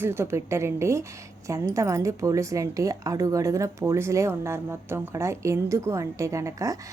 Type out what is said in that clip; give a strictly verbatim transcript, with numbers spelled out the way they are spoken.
పోలీసులతో పెట్టారండి. ఎంతమంది పోలీసులు అంటే అడుగడుగున పోలీసులే ఉన్నారు మొత్తం కూడా. ఎందుకు అంటే కనుక.